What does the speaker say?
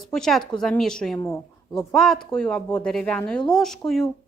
Спочатку замішуємо лопаткою або дерев'яною ложкою.